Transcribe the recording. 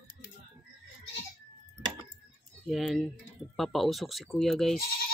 Yan, nagpapausok si kuya, guys.